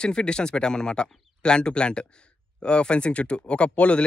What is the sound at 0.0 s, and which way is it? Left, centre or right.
Speech, left.